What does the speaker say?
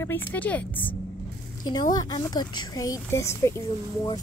Fidgets. You know what? I'm gonna go trade this for even more.